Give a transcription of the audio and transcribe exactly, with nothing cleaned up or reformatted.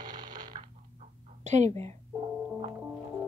Teddy bear.